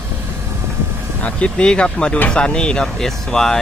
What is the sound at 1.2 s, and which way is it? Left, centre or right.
Speech, centre.